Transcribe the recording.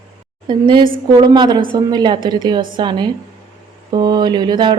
ഇന്ന് സ്കൂളും മദ്രസൊന്നും ഇല്ലാത്തൊരു ദിവസമാണ്. ഇപ്പോൾ ലുലു അവിടെ.